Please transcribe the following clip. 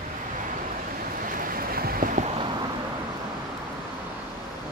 (no speech)